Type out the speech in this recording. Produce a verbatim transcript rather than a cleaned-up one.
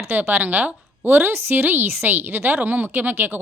அடுத்தது பாருங்கள், ஒரு சிறு இசை. இதுதான் ரொம்ப முக்கியமாக கேட்க.